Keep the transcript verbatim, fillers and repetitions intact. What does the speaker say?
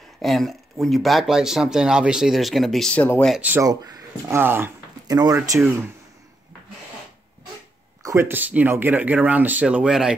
And when you backlight something, obviously there's gonna be silhouette. So uh, in order to quit the, you know, get, get around the silhouette, I